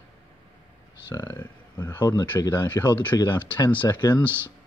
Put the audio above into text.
So we're holding the trigger down. If you hold the trigger down for 10 seconds,